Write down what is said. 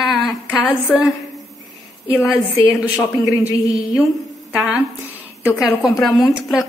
Casa e Lazer do Shopping Grande Rio, tá? Eu quero comprar muito pra